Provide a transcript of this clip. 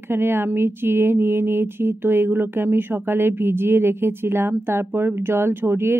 এখানে আমি চিড়ে নিয়ে নিয়েছি। তো এগুলোকে আমি সকালে ভিজিয়ে রেখেছিলাম, তারপর জল ঝরিয়ে।